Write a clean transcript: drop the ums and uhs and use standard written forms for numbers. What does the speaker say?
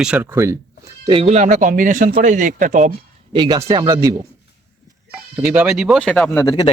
সরিষার খৈল। তো এগুলো আমরা কম্বিনেশন করে এই যে একটা টব এই গাছে আমরা দিব। তো কিভাবে দিব সেটা আপনাদেরকে।